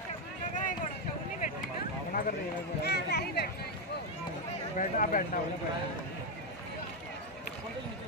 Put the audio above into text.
मना कर रही है, बैठना बैठना।